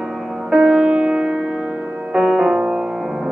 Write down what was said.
(no speech)